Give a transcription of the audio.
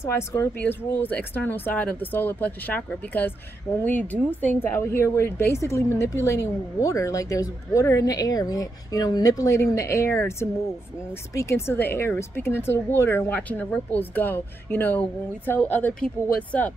Why Scorpius rules the external side of the solar plexus chakra, because when we do things out here, we're basically manipulating water. Like there's water in the air. We, you know, manipulating the air to move. When we speak into the air, we're speaking into the water and watching the ripples go. You know, when we tell other people what's up,